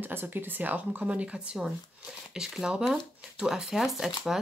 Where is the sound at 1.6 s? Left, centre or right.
Centre.